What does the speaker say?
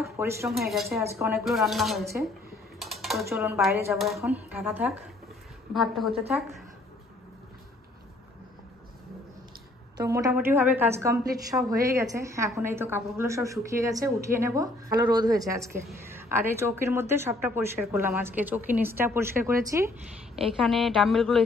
পরিশ্রম হয়ে গেছে, আজকে অনেকগুলো রান্না হয়েছে। তো চলুন বাইরে যাব এখন, ঢাকা থাক, ভাতটা হতে থাক। তো মোটামুটিভাবে কাজ কমপ্লিট সব হয়ে গেছে। এখন এই তো কাপড়গুলো সব শুকিয়ে গেছে, উঠিয়ে নেব। ভালো রোদ হয়েছে আজকে। আর এই চৌকির মধ্যে সবটা পরিষ্কার করলাম আজকে, চৌকি নিচটা পরিষ্কার করেছি, এখানে ডাম্বেলগুলো।